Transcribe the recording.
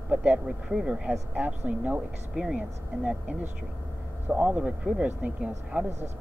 But that recruiter has absolutely no experience in that industry. So all the recruiter is thinking is, how does this